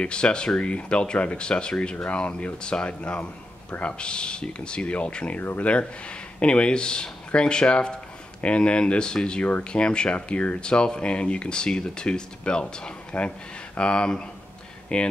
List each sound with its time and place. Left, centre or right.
0.0 s speech: centre